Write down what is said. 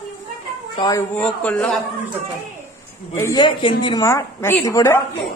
সবাই উপভোগ করলাম। এই যে কেন্দির মা ম্যাক্সি পরে।